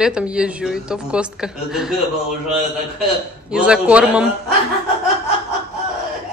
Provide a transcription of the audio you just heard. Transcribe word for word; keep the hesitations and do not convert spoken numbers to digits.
Летом езжу, и то в Костко. И за кормом.